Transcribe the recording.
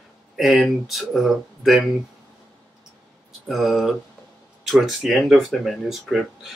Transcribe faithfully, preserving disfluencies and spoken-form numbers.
And uh, then uh, towards the end of the manuscript,